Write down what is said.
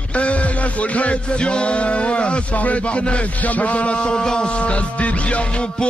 Et la connexion, ouais, Paris Barbès, jamais dans la tendance. Ça se dédie à mon.